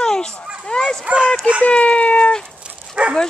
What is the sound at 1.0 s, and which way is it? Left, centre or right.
Speech, right.